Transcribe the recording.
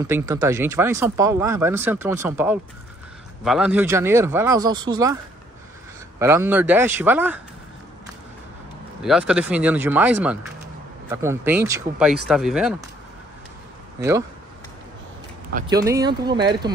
Tem tanta gente. Vai lá em São Paulo, lá, vai no centrão de São Paulo. Vai lá no Rio de Janeiro, vai lá usar o SUS lá. Vai lá no Nordeste, vai lá. Ligado? Fica defendendo demais, mano. Tá contente que o país tá vivendo? Entendeu? Aqui eu nem entro no mérito.